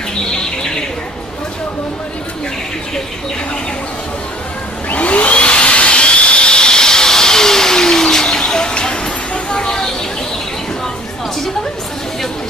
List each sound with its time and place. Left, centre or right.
4.8 s vacuum cleaner: left; by 9.8 s centre